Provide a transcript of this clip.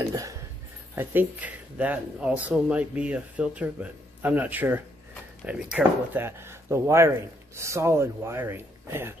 And I think that also might be a filter, but I'm not sure. I'd be careful with that. The wiring, solid wiring, man.